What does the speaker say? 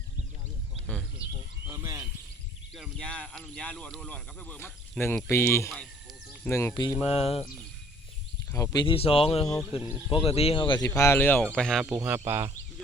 เออแม่น เครื่องน้ำยา เอาน้ำยาลวด ลวด ลวดกับไฟเบอร์มา 1 ปี 1 ปีมา เข้าปีที่ 2 แล้วเฮาขึ้น ปกติเฮาก็สิพาเรือออกไปหาปูหาปลา